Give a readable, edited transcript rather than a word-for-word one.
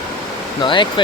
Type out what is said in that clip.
No, ek.